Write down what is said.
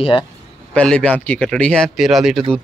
है, पहले ब्यांत की कटड़ी है, 13 लीटर दूध।